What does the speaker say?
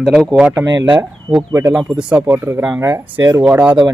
அந்தளவுக்கு ஓட்டமே இல்லை. ஊக்கு பெட்டெல்லாம் புதுசாக போட்டிருக்கிறாங்க. சேறு ஓடாத.